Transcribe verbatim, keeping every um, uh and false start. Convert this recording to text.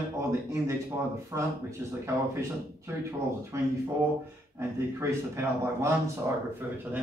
Or the index by the front, which is the coefficient, two twelves are twenty-four, and decrease the power by one, so I refer to them.